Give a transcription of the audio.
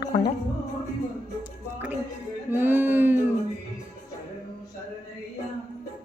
ಕೊಂಡೆ.